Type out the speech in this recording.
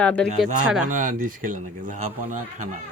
তাদেরকে ছাড়া। জাহাপনা ডিশ খেলে নাকি? জাহাপনা খানা।